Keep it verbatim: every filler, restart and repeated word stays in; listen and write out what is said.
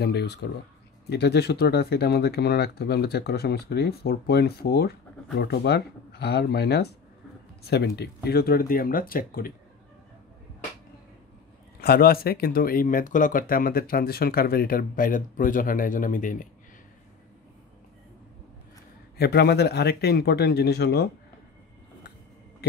আমরা ইউজ করবো। এটা যে সূত্রটা আছে, এটা আমাদেরকে মনে রাখতে হবে। আমরা চেক করার সময় করি four point four root over R minus seventy, এই সূত্রটা দিয়ে আমরা চেক করি। আরও আছে, কিন্তু এই ম্যাথগুলো করতে আমাদের ট্রানজিশন কার্ভের এটার বাইরে প্রয়োজন হয় না, এই জন্য আমি দিই নাই। এরপর আমাদের আরেকটা ইম্পর্টেন্ট জিনিস হলো।